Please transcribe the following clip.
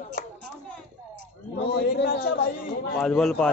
5 ball 5.